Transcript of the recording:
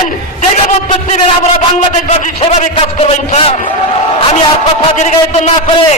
যেভাবে উদ্যোগ নেবেন, আমরা বাংলাদেশবাসী সেভাবে কাজ করবো ইনশাআল্লাহ। আমি আর কথা দীর্ঘায়িত না করে।